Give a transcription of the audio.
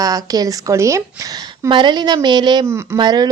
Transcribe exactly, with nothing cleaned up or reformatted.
ಕೇಳಿಸ್ಕೊಳ್ಳಿ. ಮರಳಿನ ಮೇಲೆ ಮರಳು.